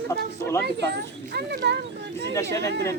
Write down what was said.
Katkısı olan bir kardeşimiz. Bizi neşelendiren.